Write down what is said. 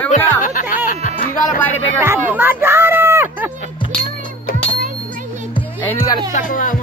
Here we go. You gotta bite a bigger hole. That's my daughter. And you gotta suckle on.